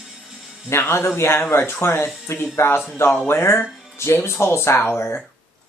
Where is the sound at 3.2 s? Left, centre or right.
Left.